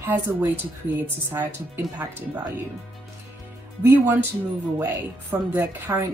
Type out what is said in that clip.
Has a way to create societal impact and value. We want to move away from the current